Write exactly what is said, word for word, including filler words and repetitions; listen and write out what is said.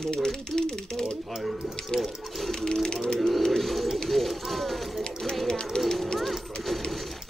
Are we being invaded? Our time is short. My strength is yours. Ah, the great outdoors.